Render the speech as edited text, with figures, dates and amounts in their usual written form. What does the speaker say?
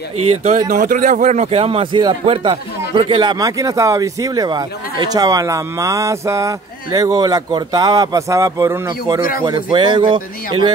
Y entonces nosotros de afuera nos quedamos así de la puerta, porque la máquina estaba visible, va. Echaban la masa, luego la cortaba, pasaba por el fuego, y luego.